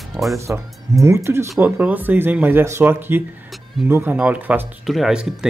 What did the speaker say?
Olha só, muito desconto para vocês, hein? Mas é só aqui no canal Olha Que Fácil Tutoriais que tem.